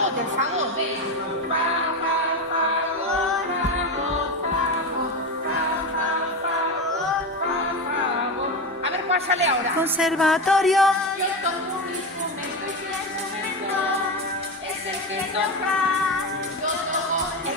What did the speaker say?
Del fagot, venga. Fa, fa, fagot, fagot, fagot, fa, fa, fagot, fa, fagot. A ver cuál sale ahora. Conservatorio. Yo toco un instrumento y ese instrumento es el que toca. Yo toco.